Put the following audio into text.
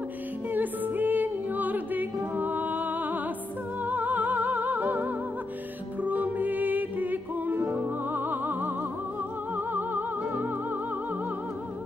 El señor de casa promete con paz.